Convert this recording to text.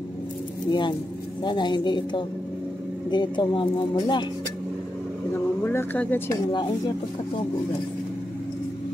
Yan. Sana hindi ito mamumula. Namumula kagad siya. Nalain siya pagkatubo, guys.